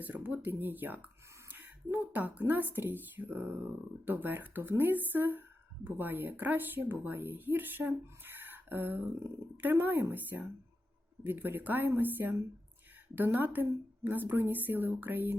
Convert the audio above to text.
Роботи ніяк. Ну так, настрій то вверх, то вниз, буває краще, буває гірше. Тримаємося, відволікаємося, донатим на Збройні Сили України.